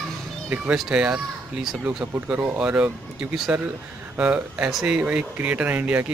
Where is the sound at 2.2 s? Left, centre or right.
Centre.